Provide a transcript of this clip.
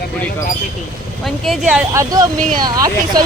1 kg ಅದು ಹಾಕಿ. ಸ್ವಲ್ಪ.